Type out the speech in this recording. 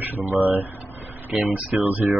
Show my gaming skills here.